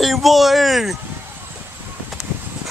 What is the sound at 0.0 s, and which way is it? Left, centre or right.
Speech, centre.